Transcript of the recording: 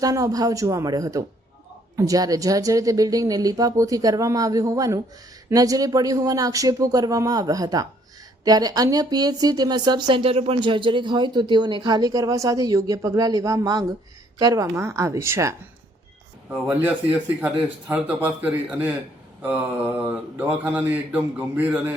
અભાવ જોવા મળ્યો હતો. જ્યારે જર્જરિત બિલ્ડિંગને લીપાપોથી કરવામાં આવ્યું હોવાનું નજરે પડ્યું હોવાના આક્ષેપો કરવામાં આવ્યા હતા. ત્યારે અન્ય પીએચસી તેમજ સબ સેન્ટરો પણ જર્જરિત હોય તો તેઓને ખાલી કરવા સાથે યોગ્ય પગલાં લેવા માંગ કરવામાં આવી છે. વાલિયા સીએચસી ખાતે સ્થળ તપાસ કરી અને દવાખાનાની એકદમ ગંભીર અને